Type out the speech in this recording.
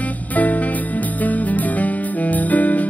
(no speech)